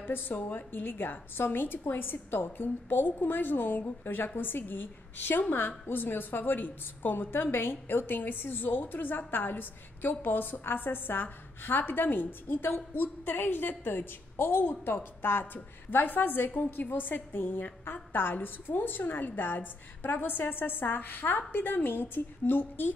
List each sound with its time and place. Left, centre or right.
0.0 s a woman's voice: left